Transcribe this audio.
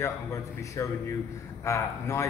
I'm going to be showing you a nice